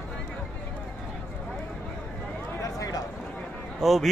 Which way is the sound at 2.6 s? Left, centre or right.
Left.